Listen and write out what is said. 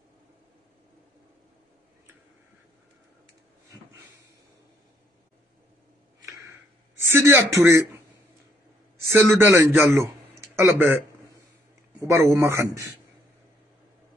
Sidya Touré, Cellou Dalein Diallo, Ala bɛ wo bara wo maxandi.